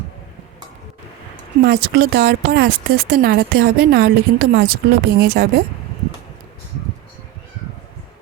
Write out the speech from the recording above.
মাছগুলো দেওয়ার পর আস্তে আস্তে নাড়াতে হবে, নাহলে কিন্তু মাছগুলো ভেঙে যাবে।